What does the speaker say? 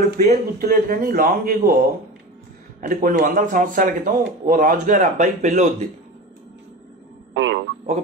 పేరు గుర్తులేదు కానీ లాంగ్ ఎగో అంటే కొన్ని వందల సంవత్సరాల క్రితం ఓ రాజుగారి అబ్బాయికి పెళ్ళి అవుద్ది. ఒక